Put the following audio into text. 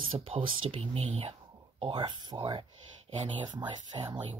Supposed to be me or for any of my family.